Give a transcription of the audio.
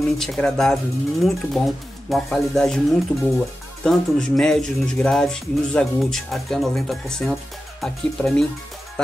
Agradável, muito bom, uma qualidade muito boa, tanto nos médios, nos graves e nos agudos, até 90%. Aqui para mim tá